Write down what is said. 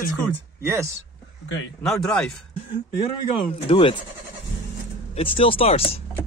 It's goed. Yes. Oké. Now drive. Here we go. Do it. It still starts.